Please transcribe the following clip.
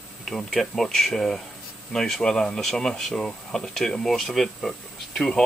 You don't get much nice weather in the summer, so I had to take the most of it, but it's too hot.